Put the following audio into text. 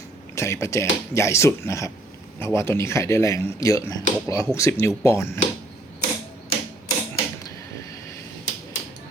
ใช้ประแจใหญ่สุดนะครับ เพราะว่าตัวนี้ไขได้แรงเยอะนะ 660 นิ้วปอนด์นะครับ